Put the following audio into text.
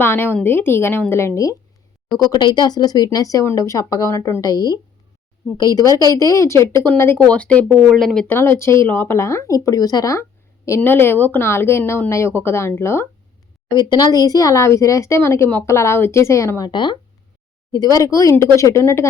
బాగానే ఉంది, తీగనే ఉందిలేండి. ఒక్కొక్కటైతే అసలు స్వీట్నెస్ ఉండవు, చప్పగా ఉన్నట్టు ఉంటాయి. ఇంకా ఇదివరకు అయితే చెట్టుకున్నది కోస్తే బోల్డని విత్తనాలు వచ్చాయి లోపల. ఇప్పుడు చూసారా ఎన్నో లేవు, ఒక 4 ఎన్నో ఉన్నాయి ఒక్కొక్క దాంట్లో. విత్తనాలు తీసి అలా విసిరేస్తే మనకి మొక్కలు అలా వచ్చేసాయి అనమాట. ఇదివరకు ఇంటికో చెట్టు ఉన్నట్టు.